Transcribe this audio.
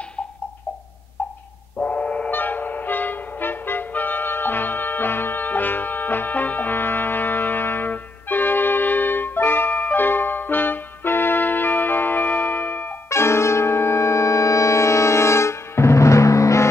(no speech)